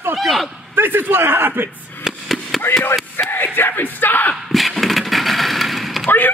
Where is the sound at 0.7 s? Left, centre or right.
Right.